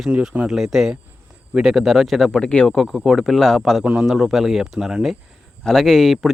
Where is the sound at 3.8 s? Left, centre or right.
Right.